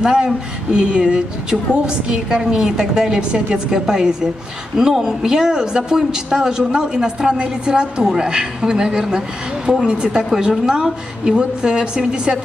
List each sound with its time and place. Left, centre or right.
0.0 s speech: centre